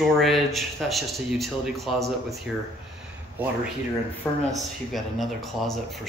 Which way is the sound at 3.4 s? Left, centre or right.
Centre.